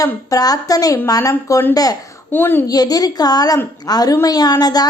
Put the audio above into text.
பிரார்த்தனை மனம் கொண்ட உன் எதிர்காலம் அருமையானதாக.